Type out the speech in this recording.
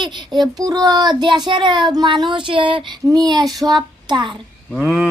পুরো দেশের মানুষ মেয়ে সব তার।